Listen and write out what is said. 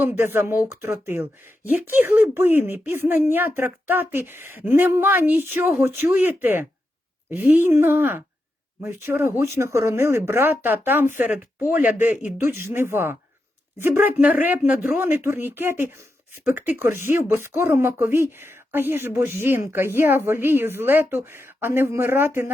Де замовк тротил. Які глибини, пізнання, трактати, нема нічого, чуєте? Війна! Ми вчора гучно хоронили брата там серед поля, де ідуть жнива. Зібрать на РЕБ, на дрони, турнікети, спекти коржів, бо скоро маковій. А я ж бо жінка, я волію з лету, а не вмирати.